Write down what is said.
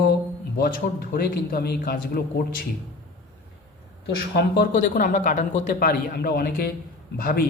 বছর ধরে কিন্তু আমি এই কাজগুলো করছি। তো সম্পর্ক দেখুন আমরা কাটান করতে পারি। আমরা অনেকে ভাবি।